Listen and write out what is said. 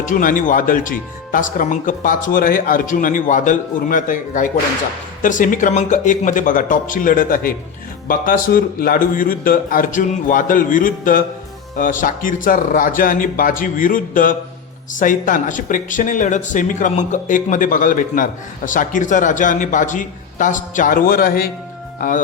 अर्जुन आणि वादलची. तास क्रमांक 5वर आहे अर्जुन आणि वादल, उर्मिला गायकवाड यांचा. तर सेमी क्रमांक 1मध्ये बघा, टॉपची लढत आहे. बकासूर लाडू विरुद्ध अर्जुन वादल विरुद्ध शाकीरचा राजा आणि बाजी विरुद्ध सैतान अशी प्रेक्षणीय लढत सेमी क्रमांक 1मध्ये बघायला भेटणार. शाकीरचा राजा आणि बाजी तास 4वर आहे.